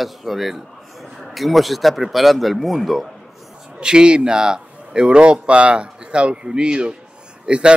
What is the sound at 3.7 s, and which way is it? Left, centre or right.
A man's voice, centre.